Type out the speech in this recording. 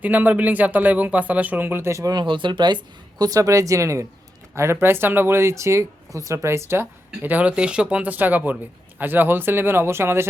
3 নম্বর building, চারতলা এবং পাঁচতলা শোরুমগুলোতে এসে পড়বেন। হোলসেল প্রাইস, খুচরা প্রাইস জেনে নেবেন। আর এটার প্রাইসটা আমরা বলে দিচ্ছি, খুচরা প্রাইসটা এটা হলো 2350 টাকা পড়বে। আর যারা হোলসেল নেবেন অবশ্যই আমাদের।